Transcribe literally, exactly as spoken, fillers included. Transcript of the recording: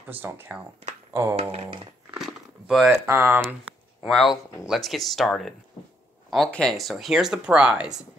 Those don't count. Oh. But, um, well, let's get started. Okay, so here's the prize.